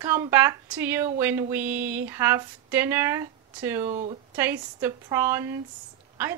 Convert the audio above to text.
Come back to you when we have dinner to taste the prawns. I